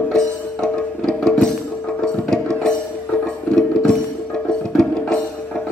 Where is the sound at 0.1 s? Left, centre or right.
Centre.